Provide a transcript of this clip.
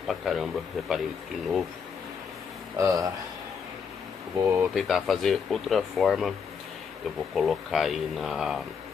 Pra caramba, reparei de novo. Vou tentar fazer outra forma. Eu vou colocar aí na.